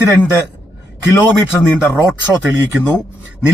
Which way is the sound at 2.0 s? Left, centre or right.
Right.